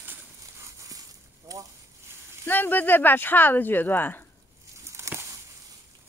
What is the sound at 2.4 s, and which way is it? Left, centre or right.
Speech, left.